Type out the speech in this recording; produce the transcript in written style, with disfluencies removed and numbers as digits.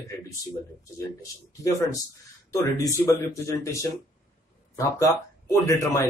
Reducible representation. ठीक है friends, तो रिड्यूसिबल रिप्रेजेंटेशन आपका को डिटरमाइन।